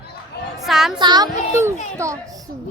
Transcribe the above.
3 3 ประตูต่อ 0